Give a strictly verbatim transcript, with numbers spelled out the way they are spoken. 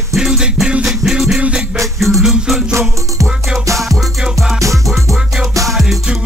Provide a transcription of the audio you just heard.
Music, music, music, music make you lose control. Work your body, work your body, work, work, work your body to.